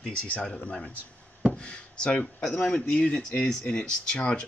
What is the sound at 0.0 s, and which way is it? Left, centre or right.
Speech, left.